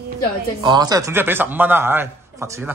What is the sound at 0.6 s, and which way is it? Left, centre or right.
A man's voice, centre.